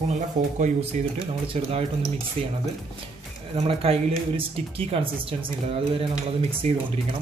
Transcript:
സ്പൂണല്ല forgo use ചെയ്തിട്ട് നമ്മൾ ചെറുതായിട്ടൊന്ന് മിക്സ് ചെയ്യണത്. നമ്മുടെ കയ്യിൽ ഒരു സ്റ്റിക്കി കൺസിസ്റ്റൻസി ഉണ്ട്, അതുവരെ നമ്മളത് മിക്സ് ചെയ്തുകൊണ്ടിരിക്കണം.